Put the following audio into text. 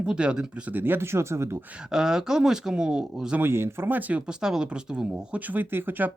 Буде 1+1. Я до чого це веду? Коломойському, за моєю інформацією, поставили просту вимогу. Хоч вийти хоча б.